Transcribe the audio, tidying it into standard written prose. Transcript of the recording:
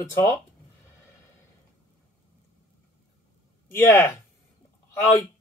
The top. Yeah, I